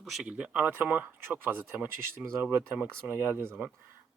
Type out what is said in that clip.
Bu şekilde ana tema, çok fazla tema çeşitimiz var. Burada tema kısmına geldiğin zaman.